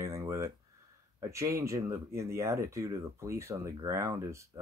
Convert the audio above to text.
Anything with it. A change in the attitude of the police on the ground is